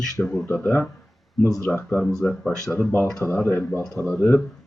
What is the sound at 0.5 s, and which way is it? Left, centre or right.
Speech, left.